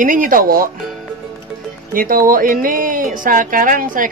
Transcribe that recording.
Ini Nyi Towo. Nyi Towo ini sekarang saya